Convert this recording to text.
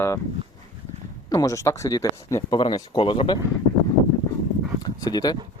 Ну, можеш так сидіти. Ні, повернись, коло зроби. Сидіти.